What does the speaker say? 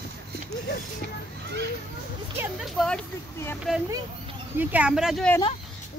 इसके अंदर बर्ड्स दिखती हैं प्रणवी। ये कैमरा जो है ना।